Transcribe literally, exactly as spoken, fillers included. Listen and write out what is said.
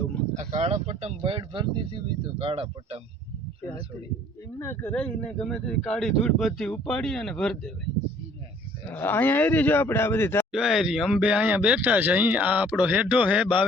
આ કાળા પટ્ટામાં બૈડ ભરી દીધી હોય તો કાળા પટ્ટામાં. એમ ના કરે, એને ગમે તે કાળી ધૂળ બધી ઉપાડી અને ભરી દેવાય. અહીંયા એરી જો આપણે આ બધી જો એરી અંબે અહીંયા બેઠા છે. અહીં આ આપણો હેઠો હે બાવે.